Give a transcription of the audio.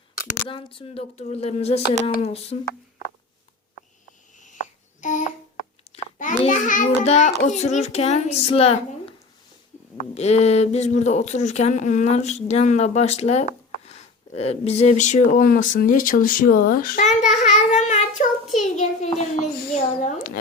Buradan tüm doktorlarımıza selam olsun. Biz Ben de her burada zaman çizgi otururken film Sıla. izliyorum. Biz burada otururken onlar canla başla bize bir şey olmasın diye çalışıyorlar. Ben de her zaman çok çizgi film izliyorum.